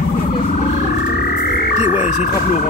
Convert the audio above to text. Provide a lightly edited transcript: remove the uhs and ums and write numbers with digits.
Té, ouais, sé trap Laurent.